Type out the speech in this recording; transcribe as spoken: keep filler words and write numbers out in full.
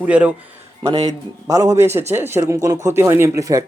কুরিয়ারেও মানে ভালোভাবে এসেছে, সেরকম কোনো ক্ষতি হয়নি এমপ্লিফায়ার।